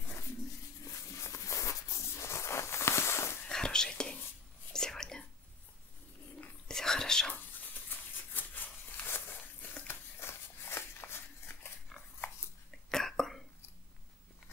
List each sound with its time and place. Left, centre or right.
0.8 s a sound: left
3.4 s whispering: centre
6.7 s whispering: centre
7.9 s a sound: left
11.9 s dog: centre
12.9 s whispering: centre